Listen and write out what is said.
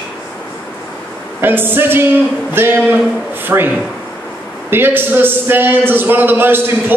And setting them free. The Exodus stands as one of the most important